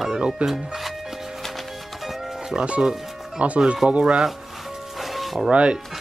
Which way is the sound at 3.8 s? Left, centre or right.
Right.